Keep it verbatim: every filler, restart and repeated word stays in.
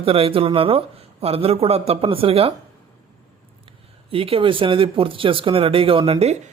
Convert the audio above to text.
రైతులు ఉన్నారో వారందరూ కూడా తప్పనిసరిగా ఈకేవైసీ అనేది పూర్తి చేసుకుని రెడీగా ఉండండి.